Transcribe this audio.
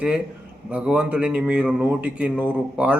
భగవంతుడిని మీరు 100కి 100 పాళ్ళు.